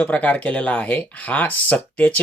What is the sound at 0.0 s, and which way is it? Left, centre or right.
Speech, left.